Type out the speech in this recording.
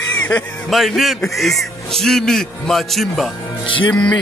My name is Jimmy Machimba. Jimmy.